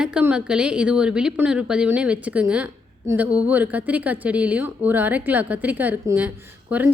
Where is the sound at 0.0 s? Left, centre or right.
Centre.